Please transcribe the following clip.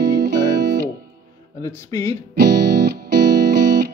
and 4. And at speed.